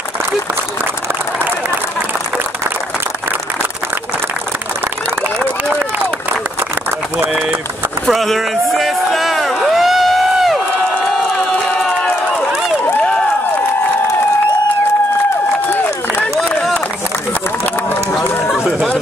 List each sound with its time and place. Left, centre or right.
5.4 s run: right
8.1 s a sound: centre
18.6 s run: centre